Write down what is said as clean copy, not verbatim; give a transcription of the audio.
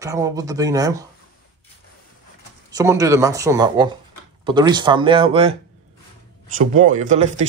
How old would they be now? Someone do the maths on that one. But there is family out there. So why have they left this